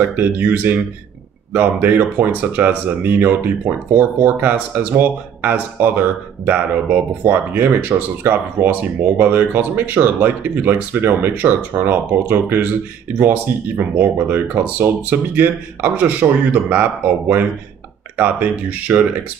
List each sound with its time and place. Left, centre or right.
0.1 s speech: right